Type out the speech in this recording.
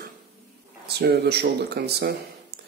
Все, я дошел до конца.